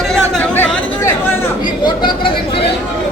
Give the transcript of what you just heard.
ഈ കോട്ടാത്തല ജംഗ്ഷനിൽ.